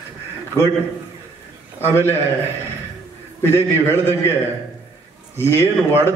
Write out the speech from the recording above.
Good. ಆಮೇಲೆ ವಿಜಯ್, ನೀವು ಹೇಳ್ದಂಗೆ ಏನು.